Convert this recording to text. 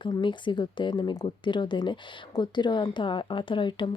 ಕಮ್ಮಿಗೆ ಸಿಗುತ್ತೆ, ನಮಗೆ ಗೊತ್ತಿರೋದೇನೆ, ಗೊತ್ತಿರೋ ಅಂಥ ಆ ಥರ ಐಟಮ್.